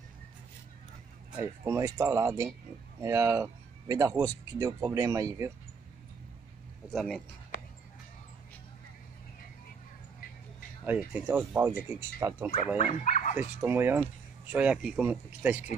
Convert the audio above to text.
Aí ficou mais instalado, hein? É a veio da rosca que deu problema aí, viu? Vazamento. Aí, tem até os baldes aqui que os caras estão trabalhando. Vocês estão olhando. Deixa eu olhar aqui como que tá escrito.